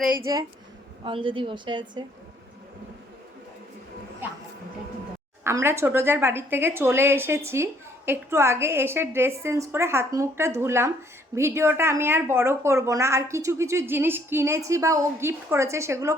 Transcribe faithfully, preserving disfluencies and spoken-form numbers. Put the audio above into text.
এই যে অঞ্জলি বসে আছে। আমরা ছোটো যার বাড়ির থেকে চলে এসেছি একটু আগে, এসে ড্রেস চেঞ্জ করে হাত মুখটা ধুলাম। ভিডিওটা আমি আর বড় করব না। আর কিছু কিছু জিনিস কিনেছি বা ও গিফট করেছে সেগুলো।